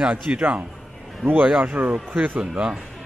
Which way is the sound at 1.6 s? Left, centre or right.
Right.